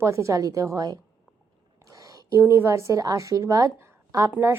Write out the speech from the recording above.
পথে চালিত হয়। ইউনিভার্সের আশীর্বাদ আপনার।